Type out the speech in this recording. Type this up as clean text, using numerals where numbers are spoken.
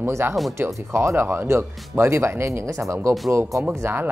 Mức giá hơn 1 triệu thì khó đòi hỏi được. Bởi vì vậy nên những cái sản phẩm GoPro có mức giá là